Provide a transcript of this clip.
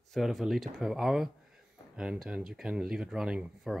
third of a liter per hour, and you can leave it running for a